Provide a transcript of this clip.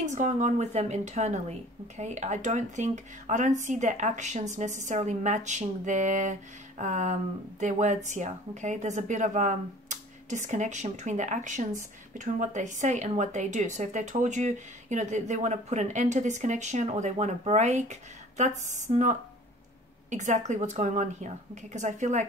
Going on with them internally, okay? I don't see their actions necessarily matching their words here, okay? There's a bit of disconnection between their actions, between what they say and what they do. So if they told you, you know, they want to put an end to this connection or they want to break, that's not exactly what's going on here, okay? Because I feel like